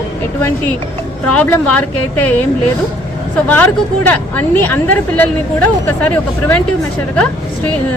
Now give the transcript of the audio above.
ఎటువంటి ప్రాబ్లం వారికి అయితే ఏం లేదు. సో వారికి కూడా అందరి పిల్లల్ని కూడా ఒకసారి ఒక ప్రివెంటివ్ మెషర్గా.